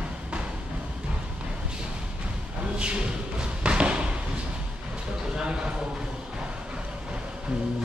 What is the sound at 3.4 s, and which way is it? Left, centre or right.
Thump, right.